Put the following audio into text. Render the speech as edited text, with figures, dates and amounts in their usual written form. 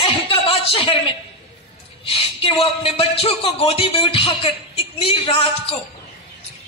अहमदाबाद शहर में कि वो अपने बच्चों को गोदी में उठाकर इतनी रात को।